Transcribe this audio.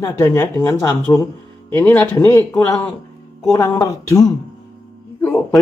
Nadanya dengan Samsung ini nadanya kurang merdu. Yuk.